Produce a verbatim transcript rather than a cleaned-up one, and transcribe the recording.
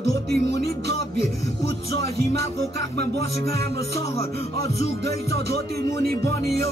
धोती मुनि दबिए। उच्च हिमालको काखमा बसेको हाम्रो सहर अझुक्दैछ धोती मुनि बनी।